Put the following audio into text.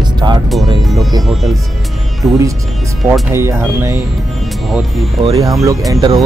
Start हो रहे हैं इन लोग के hotels. Tourist spot है ये हरनई, बहुत ही। और ये हम लोग एंटर हो।